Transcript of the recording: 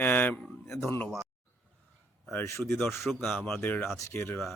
ধন্যবাদ। সুধী দর্শক, আমাদের আজকের